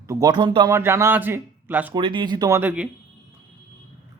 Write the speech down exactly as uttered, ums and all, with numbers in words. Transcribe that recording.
তো গঠন তো আমার জানা আছে, ক্লাস করে দিয়েছি তোমাদেরকে।